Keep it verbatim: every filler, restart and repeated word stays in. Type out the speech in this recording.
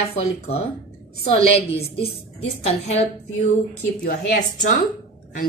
Follicle. So ladies, this, this can help you keep your hair strong and